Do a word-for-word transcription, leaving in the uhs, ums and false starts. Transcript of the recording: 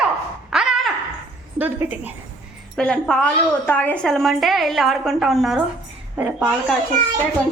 ఆనా ఆనా దూద్ పితికి. వీళ్ళని పాలు తాగేసి వెళ్ళమంటే వెళ్ళి ఆడుకుంటా ఉన్నారు. వీళ్ళ పాలు కాచేస్తే కొంచెం.